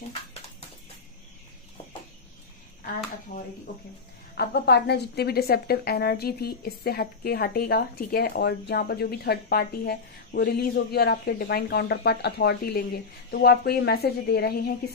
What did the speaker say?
And authority, okay. आपका partner जितने भी डिसेप्टिव एनर्जी थी इससे हटके हटेगा, ठीक है। और जहाँ पर जो भी थर्ड पार्टी है वो रिलीज होगी और आपके divine counter part authority लेंगे। तो वो आपको ये मैसेज दे रहे हैं कि।